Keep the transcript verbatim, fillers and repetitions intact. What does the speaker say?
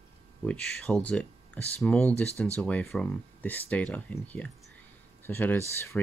which holds it a small distance away from this stator in here. So shadow is free.